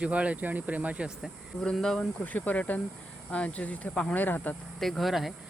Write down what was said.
जिव्हाळ्याची आणि प्रेमाची असते. वृंदावन कृषी पर्यटन जे जिथे पाहुणे राहतात ते घर आहे.